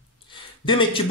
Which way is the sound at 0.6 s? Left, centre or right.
Centre.